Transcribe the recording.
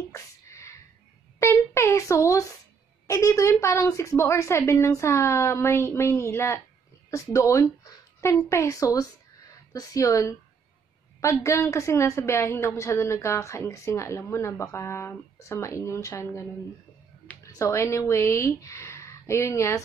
10 pesos! Eh, dito yun parang 6 ba or 7 lang sa Maynila. Tapos doon, 10 pesos. Tapos yun, pag ganun kasing nasa biyahe, hindi ako masyado nagkakain kasi nga alam mo na baka samain yung tiyan, ganun. So anyway, ayun nga.